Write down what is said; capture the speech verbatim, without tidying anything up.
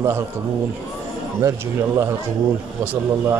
الله القبول، نرجو من الله القبول، وصلى الله.